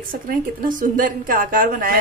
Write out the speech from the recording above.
देख सक रहे हैं कितना सुंदर इनका आकार बनाया।